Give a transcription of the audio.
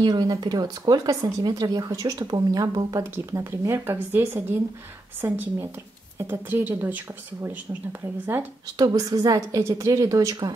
Планирую наперед, сколько сантиметров я хочу, чтобы у меня был подгиб. Например, как здесь 1 сантиметр. Это 3 рядочка всего лишь нужно провязать. Чтобы связать эти 3 рядочка,